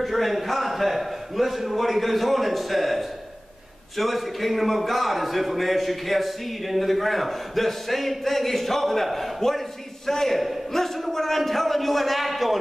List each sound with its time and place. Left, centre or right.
0.0 s a man's voice: centre